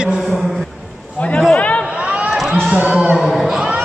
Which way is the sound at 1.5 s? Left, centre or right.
Left.